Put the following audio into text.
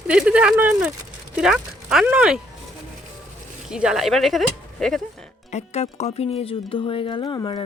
দে দে দে, আর নয়, আর নয়, তুই রাখ, আর নয়। কি জ্বালা। এবার রেখে দে, রেখে দে। হ্যাঁ। এক কাপ কফি নিয়ে যুদ্ধ হয়ে গেল আমার।